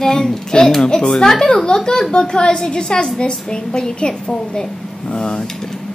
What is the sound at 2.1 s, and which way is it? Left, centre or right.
A woman's voice, left.